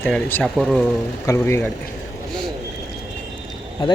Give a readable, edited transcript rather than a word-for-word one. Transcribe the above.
ಗಾಡಿ ಶಾಪೂರು ಕಲಬುರಗಿ ಗಾಡಿ. ಅದೇ.